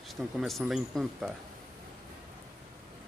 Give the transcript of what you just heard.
Estão começando a implantar.